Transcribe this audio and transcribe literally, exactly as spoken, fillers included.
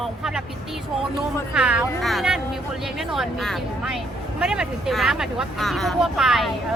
องภาพลักษณ์พริตตี้โชว์นมขาวนู่นนี่นั่นมีคนเลี้ยงแน่นอนมีจริงหรือไม่ ไม่ได้หมายถึงติวนะหมายถึงว่าพริตตี้ทั่วๆไป